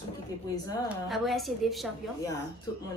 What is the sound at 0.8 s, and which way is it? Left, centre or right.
A woman's voice, centre.